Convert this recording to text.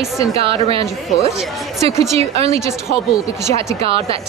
And guard around your foot. Yes. So could you only just hobble because you had to guard that?